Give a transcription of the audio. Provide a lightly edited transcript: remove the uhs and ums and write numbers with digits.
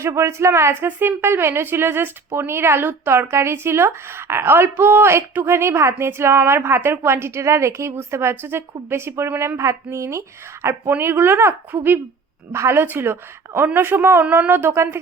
পড়েছিলাম। আর আজকে simple menu ছিল, জাস্ট পনির আলুর তরকারি ছিল আর অল্প একটুখানি ভাত নিয়েছিলাম। আমার ভাতের কোয়ান্টিটিটা দেখেই বুঝতে পারছো যে খুব বেশি পরিমাণে আমি ভাত নিইনি। আর পনিরগুলো না খুবই ভালো ছিল। অন্য সময় অন্য অন্য দোকান থেকে।